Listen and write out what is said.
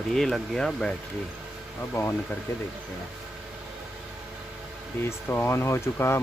ये लग गया बैटरी। अब ऑन करके देखते हैं। पीस तो ऑन हो चुका।